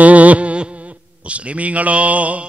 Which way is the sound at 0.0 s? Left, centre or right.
Right.